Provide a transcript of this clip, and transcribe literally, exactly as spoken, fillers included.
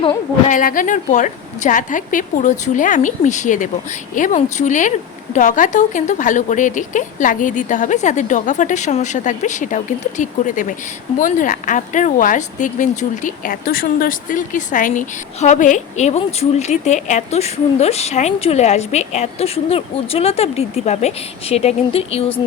এবং গোড়ায় লাগানোর পর যা থাকবে পুরো চুলে আমি মিশিয়ে দেব এবং চুলের ডগাতেও কিন্তু ভালো করে এটিকে লাগিয়ে দিতে হবে। যাদের ডগা ফাটার সমস্যা থাকবে সেটাও কিন্তু ঠিক করে দেবে। বন্ধুরা, আফটার ওয়াশ দেখবেন চুলটি এত সুন্দর সিল্কি শাইনি হবে এবং চুলটিতে এত সুন্দর শাইন চলে আসবে, এত সুন্দর উজ্জ্বলতা বৃদ্ধি পাবে, সেটা কিন্তু ইউজ।